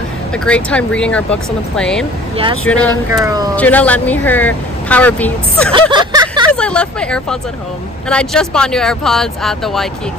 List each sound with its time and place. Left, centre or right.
0.5 s speech: centre
3.1 s speech: centre
3.5 s speech: centre
5.7 s a sound: centre
6.5 s speech: centre